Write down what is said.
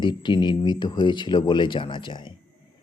মন্দিরটি নির্মিত হয়েছিল বলে জানা যায়।